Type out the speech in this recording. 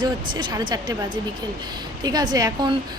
হচ্ছে 4:30 বাজে বিকেল, ঠিক আছে। এখন।